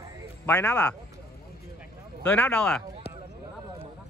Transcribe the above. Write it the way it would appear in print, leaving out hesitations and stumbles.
Bay nắp à? Rơi nắp đâu à?